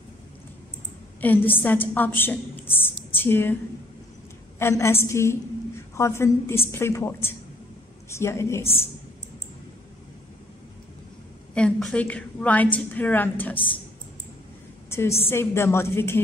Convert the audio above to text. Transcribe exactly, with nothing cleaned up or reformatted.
And set options to M S P hyphen DisplayPort. Here it is. And click Write Parameters to save the modification.